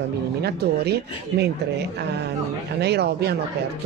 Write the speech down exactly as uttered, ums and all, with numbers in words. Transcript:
Bambini minatori, mentre a, a Nairobi hanno aperto.